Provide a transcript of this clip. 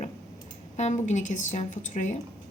Ben bugüne keseceğim faturayı.